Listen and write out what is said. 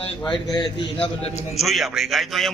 એક વ્હાઈટ ગાય હતી, એના બદલે બી જોઈએ આપણે ગાય તો અહીંયા.